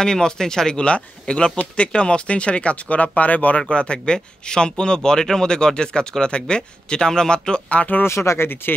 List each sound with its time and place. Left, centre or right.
0.0 s speech: centre
8.0 s speech: left